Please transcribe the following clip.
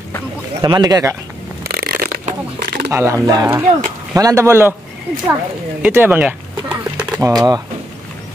Teman dekat, Kak? Alhamdulillah. Mana Antabolo? Itu ya, Bang ya? Oh.